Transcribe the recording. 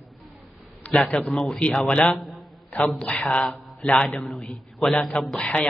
لا تظمأ فيها ولا تضحى ለአደም ነው ይሄ። ولا تضحيا።